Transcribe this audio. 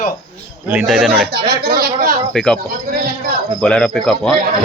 ಇಲ್ಲಿಂದ ಇದೆ ನೋಡಿ pickup, Bolero pickup.